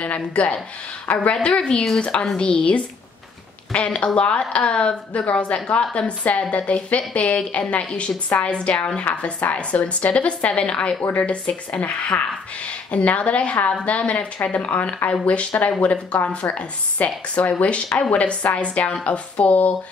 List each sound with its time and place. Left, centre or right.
0.0 s speech: left; by 1.9 s centre
2.0 s a woman's voice: left